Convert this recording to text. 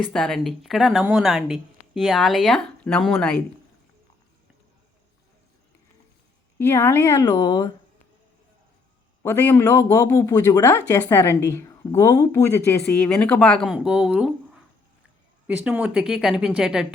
ఇస్తారండి. ఇక్కడ నమూనా అండి, ఈ ఆలయ నమూనా ఇది. ఈ ఆలయాల్లో ఉదయంలో గోవు పూజ కూడా చేస్తారండి. గోవు పూజ చేసి వెనుక భాగం గోవు విష్ణుమూర్తికి కనిపించేటట్టు.